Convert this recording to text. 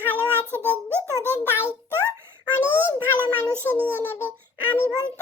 ভালো আছে দেখবি, তোদের দায়িত্ব অনেক ভালো মানুষে নিয়ে নেবে। আমি বলতে।